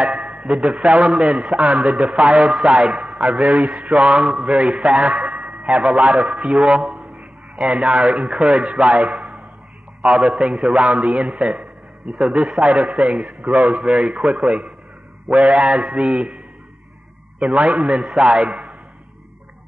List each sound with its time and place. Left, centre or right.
0.0 s a sound: centre
0.5 s a man's voice: centre
5.1 s a sound: centre
5.8 s a man's voice: centre
7.2 s a sound: centre
8.2 s a man's voice: centre
9.1 s a sound: centre
10.2 s a man's voice: centre
13.4 s a man's voice: right
13.7 s a man's voice: centre
17.4 s a man's voice: centre
17.7 s a man's voice: centre